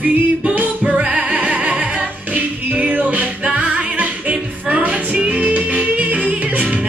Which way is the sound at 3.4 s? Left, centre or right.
Right.